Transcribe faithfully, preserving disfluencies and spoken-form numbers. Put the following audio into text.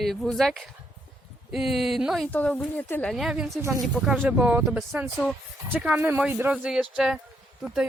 Wózek. Yy, No i to ogólnie tyle, nie? Więcej wam nie pokażę, bo to bez sensu. Czekamy, moi drodzy, jeszcze tutaj.